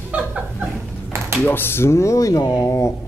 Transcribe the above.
いや、すごいな。